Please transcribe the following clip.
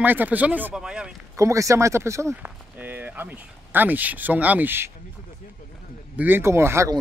Estas personas? ¿Cómo que se llaman estas personas? Amish. Amish, son Amish. Viven como